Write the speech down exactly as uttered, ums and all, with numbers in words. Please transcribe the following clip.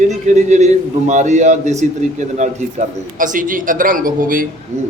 کیہڑی کیہڑی جیہڑی بیماری آ دیسی طریقے دے نال ٹھیک کردے آ؟ اسیں جی ادھرنگ ہووے۔ ہوں۔